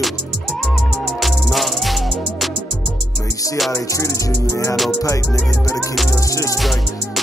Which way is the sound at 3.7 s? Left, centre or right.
Left.